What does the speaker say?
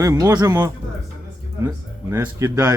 Ми можемо. Не скидай.